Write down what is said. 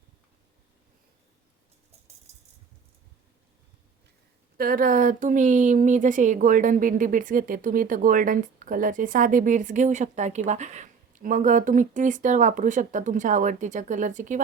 तर तुम्ही, मी जसे गोल्डन बिंदी बीड्स घेते, तुम्ही इथं गोल्डन कलरचे साधे बीड्स घेऊ शकता किंवा मग तुम्ही क्रिस्टल वापरू शकता तुमच्या आवडतीच्या कलरचे किंवा.